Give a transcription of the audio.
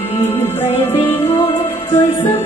愉快悲哀在心。